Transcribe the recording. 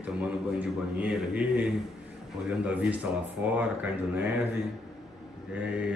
Tomando banho de banheira ali, olhando a vista lá fora, caindo neve. E